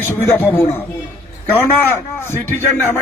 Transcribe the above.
সুবিধা পাবো না। কেননা সিটিজেন।